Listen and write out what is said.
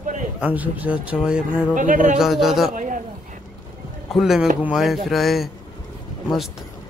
और सबसे अच्छा भाई अपने रोड को ज़्यादा खुले में घुमाए फिराए मस्त।